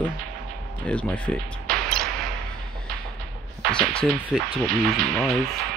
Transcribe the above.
Here's my fit. Exact same fit to what we use in live.